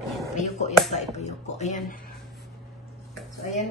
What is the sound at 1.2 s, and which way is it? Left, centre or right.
Speech, centre.